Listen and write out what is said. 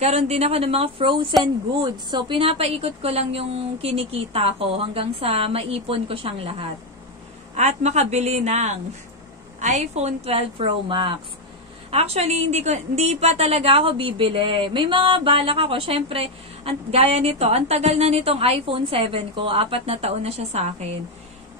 Nagkaroon din ako ng mga frozen goods. So, pinapaikot ko lang yung kinikita ko hanggang sa maipon ko siyang lahat. At makabili ng iPhone 12 Pro Max. Actually, hindi pa talaga ako bibili. May mga balak ako. Syempre, gaya nito, ang tagal na nitong iPhone 7 ko. 4 na taon na siya sa akin.